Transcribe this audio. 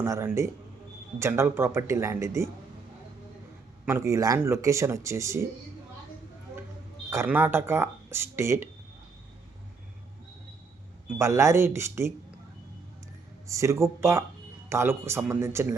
ఉన్నారండి. General property land ఇది. మనకు ఈ ల్యాండ్ లొకేషన్ వచ్చేసి కర్ణాటక స్టేట్, బళ్ళారి డిస్టిక్, సిరుగుప్ప తాలూకు సంబంధించిన.